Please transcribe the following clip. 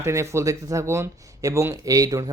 টেনে ফুল দেখতে থাকুন এবং এই ড্রোন।